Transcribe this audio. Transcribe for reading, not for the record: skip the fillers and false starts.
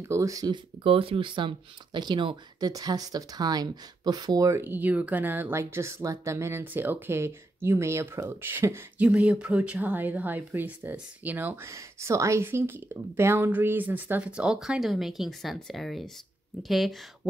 Go through some, like, you know, the test of time before you're gonna like just let them in and say, okay, you may approach. You may approach I, the High Priestess, you know? So I think boundaries and stuff, it's all kind of making sense, Aries. Okay?